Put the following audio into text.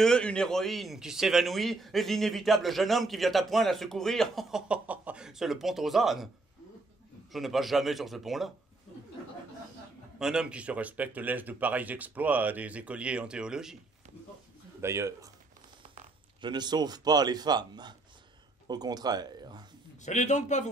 Une héroïne qui s'évanouit et l'inévitable jeune homme qui vient à point la secourir. C'est le pont aux ânes. Je ne passe jamais sur ce pont-là. Un homme qui se respecte laisse de pareils exploits à des écoliers en théologie. D'ailleurs, je ne sauve pas les femmes. Au contraire. Ce n'est donc pas vous.